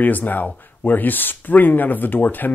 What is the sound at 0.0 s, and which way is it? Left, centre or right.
Speech, left.